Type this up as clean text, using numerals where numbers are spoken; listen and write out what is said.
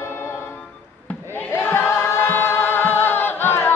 Et gare à la